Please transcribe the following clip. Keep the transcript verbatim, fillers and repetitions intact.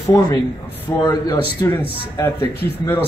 Performing for uh, students at the Keith Middle.